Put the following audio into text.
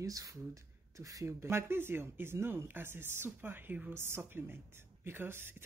Use food to feel better. Magnesium is known as a superhero supplement because it